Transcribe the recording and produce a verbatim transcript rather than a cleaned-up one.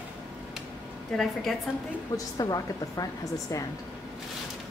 Did I forget something? Well, just the rock at the front has a stand.